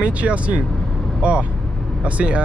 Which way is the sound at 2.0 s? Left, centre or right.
Right.